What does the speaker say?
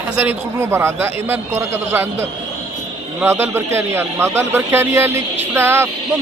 الحسني يدخل في المباراة. دائما الكره كترجع عند النهضة البركانيه، النهضة البركانيه اللي شفناها.